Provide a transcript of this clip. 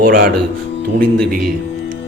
போராடு, துணிந்து நில்.